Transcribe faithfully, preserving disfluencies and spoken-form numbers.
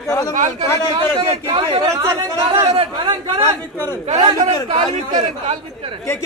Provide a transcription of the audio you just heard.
Karan Karan Karan Karan Karan Karan Karan Karan Karan.